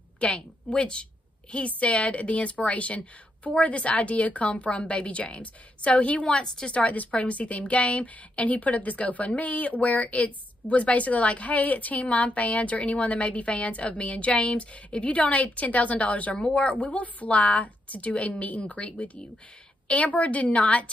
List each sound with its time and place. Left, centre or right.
0.2 s a woman's voice: left
6.4 s a woman's voice: left
6.8 s a woman's voice: left
16.3 s a woman's voice: left
16.8 s a woman's voice: left
19.9 s a woman's voice: left